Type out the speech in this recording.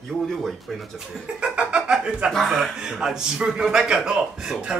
容量がいっぱいになっちゃって。あ、自分の中の。そう。